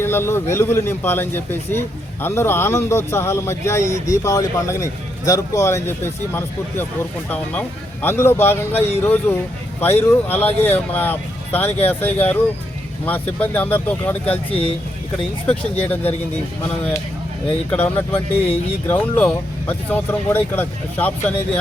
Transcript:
ఇళ్లలో వెలుగులు నింపాలని చెప్పేసి అందరూ ఆనందోత్సాహాల మధ్య ఈ దీపావళి పండుగని జరుపుకోవాలని చెప్పేసి మనస్ఫూర్తిగా కోరుకుంటా ఉన్నాం. అందులో భాగంగా ఈరోజు ఫైరు అలాగే మన స్థానిక ఎస్ఐ గారు మా సిబ్బంది అందరితో కూడా కలిసి ఇక్కడ ఇన్స్పెక్షన్ చేయడం జరిగింది. మనం ఇక్కడ ఉన్నటువంటి ఈ గ్రౌండ్లో ప్రతి సంవత్సరం కూడా ఇక్కడ షాప్స్ అనేది.